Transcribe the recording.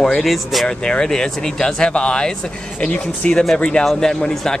It is there, there it is, and he does have eyes, and you can see them every now and then when he's not.